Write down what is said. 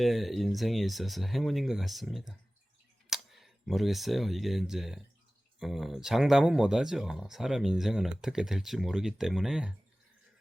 인생에 있어서 행운인 것 같습니다. 모르겠어요. 이게 이제 장담은 못하죠. 사람 인생은 어떻게 될지 모르기 때문에.